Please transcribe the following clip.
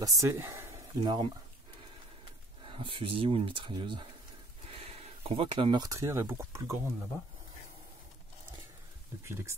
Là, c'est une arme, un fusil ou une mitrailleuse. On voit que la meurtrière est beaucoup plus grande là-bas, depuis l'extérieur.